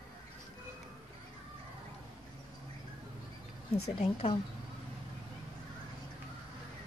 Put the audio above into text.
Mình sẽ đánh cong.